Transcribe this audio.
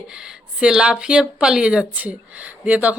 সে লাফিয়ে পালিয়ে যাচ্ছে। দিয়ে তখন।